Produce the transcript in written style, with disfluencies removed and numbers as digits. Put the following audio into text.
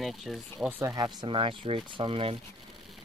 Spinaches also have some nice roots on them.